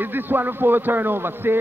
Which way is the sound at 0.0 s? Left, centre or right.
Right.